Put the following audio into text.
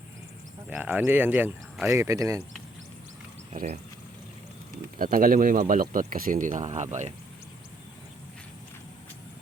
Yan. Ah, hindi yan, hindi yan. Ay, pwede na yan. Ay, yan. Tatanggalin mo na yung mga baluktot kasi hindi nakahaba yan.